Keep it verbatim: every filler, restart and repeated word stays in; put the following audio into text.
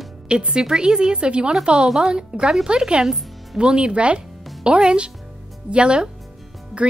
It's super easy, so if you want to follow along, grab your Play-Doh cans. We'll need red, orange, yellow, green,